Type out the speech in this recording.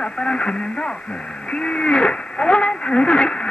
아빠랑 가면서 그 오만 장소들.